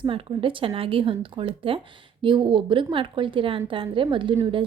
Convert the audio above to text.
ಮಾಡಿಕೊಂಡ್ರೆ ಚೆನ್ನಾಗಿ ಹೊಂದ್ಕೊಳ್ಳುತ್ತೆ. ನೀವು ಒಬ್ರಿಗೆ ಮಾಡ್ಕೊಳ್ತೀರಾ ಅಂತ ಅಂದರೆ ಮೊದಲು ನೂಡಲ್ಸ್.